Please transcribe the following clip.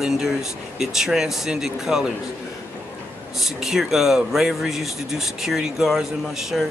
Islanders. It transcended colors. Ravers used to do security guards in my shirt.